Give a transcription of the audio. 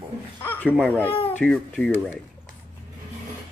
To my right. To your right.